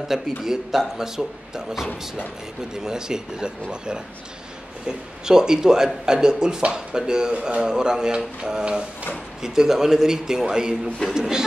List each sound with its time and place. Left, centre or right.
0.1 s speech: centre
2.8 s speech: centre
4.8 s speech: centre
6.6 s a sound: right
9.4 s speech: centre